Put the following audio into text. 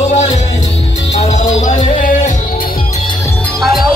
Ala.